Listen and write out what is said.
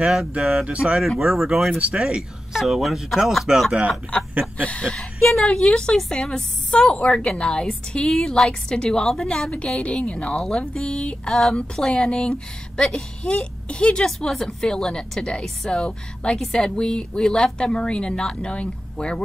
Had decided where we're going to stay. So why don't you tell us about that? You know, usually Sam is so organized. He likes to do all the navigating and all of the planning, but he just wasn't feeling it today. So, like you said, we left the marina not knowing where